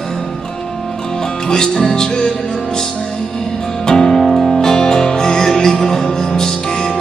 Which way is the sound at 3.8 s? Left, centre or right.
Centre.